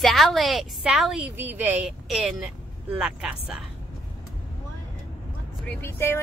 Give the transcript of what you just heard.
Sally vive en la casa. Repite.